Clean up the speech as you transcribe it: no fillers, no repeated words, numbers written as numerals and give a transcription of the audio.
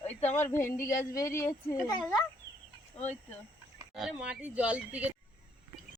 ওই তো আমার ভেন্ডি গাছ বেরিয়েছে, ওই তো মাটি জল দিকে।